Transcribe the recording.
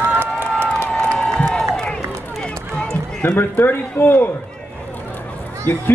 Number 34,